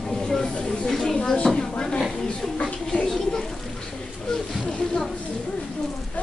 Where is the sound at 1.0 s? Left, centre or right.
Left.